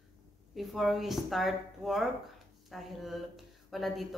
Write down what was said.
Before we start work, dahil wala dito.